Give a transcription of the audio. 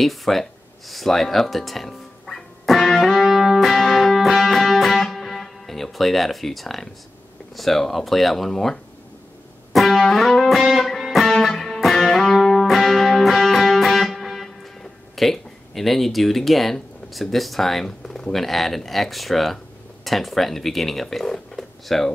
8th fret, slide up the 10th. And you'll play that a few times. So I'll play that one more. Okay, and then you do it again. So this time we're going to add an extra 10th fret in the beginning of it. So.